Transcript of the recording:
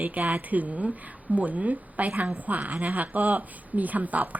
ฬิกาถึงหมุนไปทางขวานะคะ ก็มีคำตอบ